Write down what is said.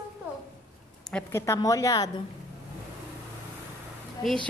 É porque tá molhado. Ixi.